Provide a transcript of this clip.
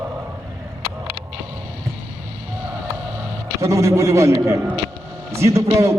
Шановні вболівальники, згідно правил.